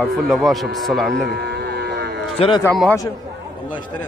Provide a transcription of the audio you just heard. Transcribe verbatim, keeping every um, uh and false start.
الفل يا باشا، بالصلاة على النبي. اشتريت يا عم هاشم؟ والله اشتريت.